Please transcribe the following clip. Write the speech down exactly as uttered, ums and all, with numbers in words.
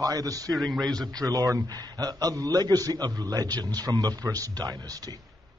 By the searing rays of Trelorn, a, a legacy of legends from the First Dynasty.